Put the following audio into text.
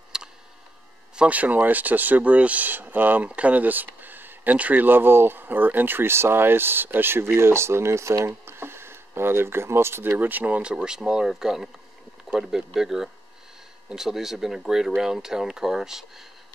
Function-wise to Subarus, kind of this entry level or entry size SUV is the new thing. They've got most of the original ones that were smaller have gotten quite a bit bigger, and so these have been a great around town cars.